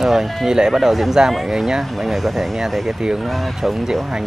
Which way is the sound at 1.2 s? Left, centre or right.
Right.